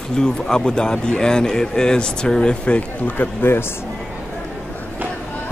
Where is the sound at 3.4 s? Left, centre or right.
Left.